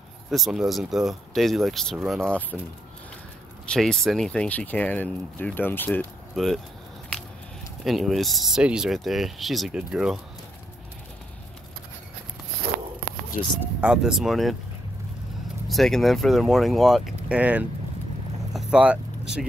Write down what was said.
This one doesn't though. Daisy likes to run off and chase anything she can and do dumb shit. But anyways, Sadie's right there. She's a good girl. Just out this morning, taking them for their morning walk, and I thought I should